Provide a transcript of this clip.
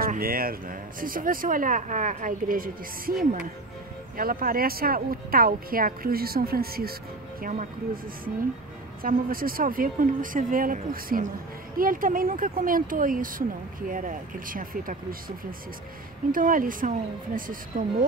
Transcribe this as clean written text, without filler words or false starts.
Mulheres, né? Se você olhar a igreja de cima, ela parece o tal, que é a Cruz de São Francisco, que é uma cruz assim, sabe? Mas você só vê quando você vê ela por cima. E ele também nunca comentou isso, não, que ele tinha feito a Cruz de São Francisco. Então ali São Francisco tomou.